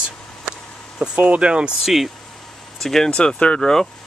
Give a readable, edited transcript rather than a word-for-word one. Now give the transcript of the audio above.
The fold down seat to get into the third row.